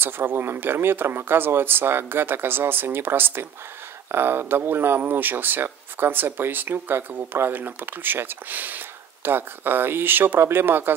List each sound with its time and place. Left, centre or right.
0.0 s speech: right